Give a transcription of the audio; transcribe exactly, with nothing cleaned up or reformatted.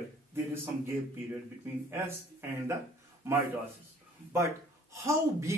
There is some gap period between S and the mitosis. But how big?